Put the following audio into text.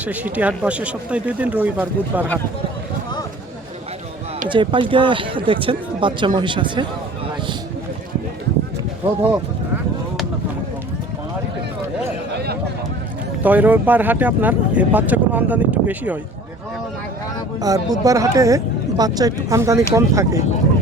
City হাট বসে সপ্তাহে 2 দিন, রবিবার বুধবার হাট। যে পাশ দিয়ে দেখছেন বাচ্চা মহিষ আছে। তো এই রবিবার হাটে আপনার এই বাচ্চাগুলো আমদানি একটু বেশি হয়, আর বুধবার হাটে বাচ্চা একটু আমদানি কম থাকে।